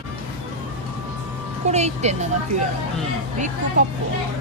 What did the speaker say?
これ1.79やろ。うん。ビッグカップは。